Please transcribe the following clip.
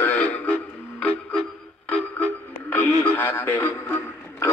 Be happy.